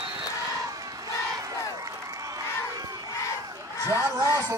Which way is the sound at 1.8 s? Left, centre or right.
Right.